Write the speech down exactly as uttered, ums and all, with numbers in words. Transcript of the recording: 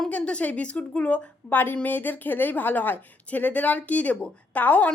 কিন্তু সেই বিস্কুটগুলো বাড়ির মেয়েদের খেলেই ভালো হয়, ছেলেদের আর কী দেবো, তাও।